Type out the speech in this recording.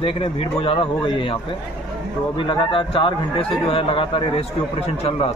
देख रहे हैं भीड़ बहुत ज़्यादा हो गई है यहाँ पे। तो अभी लगातार 4 घंटे से जो है लगातार ये रेस्क्यू ऑपरेशन चल रहा था।